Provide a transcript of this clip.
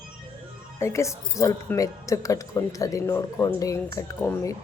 ಅದಕ್ಕೆ ಸ್ವಲ್ಪ ಮೆತ್ತಗೆ ಕಟ್ಕೊತದೀನಿ, ನೋಡಿಕೊಂಡು ಹೆಂಗೆ ಕಟ್ಕೊಂಬಿ.